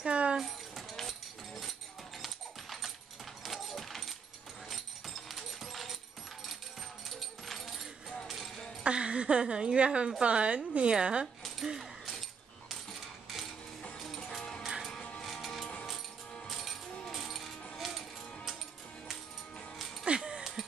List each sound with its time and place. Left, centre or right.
0.0 s a sound: right
0.4 s music: centre
2.2 s dog: centre
3.4 s keys jangling: centre
4.6 s dog: centre
7.4 s a sound: centre
8.8 s a woman's voice: right
12.1 s a sound: centre
13.9 s music: centre
15.0 s music: left
15.2 s music: centre
20.1 s music: right